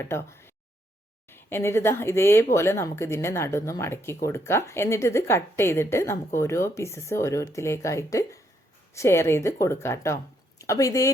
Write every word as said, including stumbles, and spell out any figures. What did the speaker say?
കേട്ടോ. എന്നിട്ട് ഇതാ ഇതേപോലെ നമുക്കിതിന്റെ നടുന്ന് മടക്കി കൊടുക്കാം. എന്നിട്ടിത് കട്ട് ചെയ്തിട്ട് നമുക്ക് ഓരോ പീസസ് ഓരോരുത്തരിലേക്കായിട്ട് ഷെയർ ചെയ്ത് കൊടുക്കാം കേട്ടോ. അപ്പോൾ ഇതേ.